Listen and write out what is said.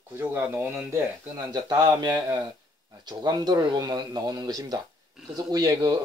구조가 나오는데, 그건 이제 다음에 조감도를 보면 나오는 것입니다. 그래서 위에 그